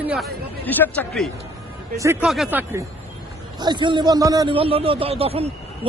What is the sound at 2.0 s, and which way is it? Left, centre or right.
Speech, centre.